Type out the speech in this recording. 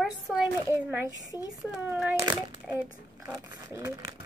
First slime is my sea slime. It's called Sea.